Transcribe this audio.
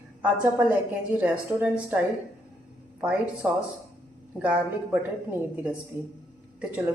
اج آپاں لے کے آئے جی restaurant style white sauce garlic butter paneer دی ریسپی۔ تے چلو۔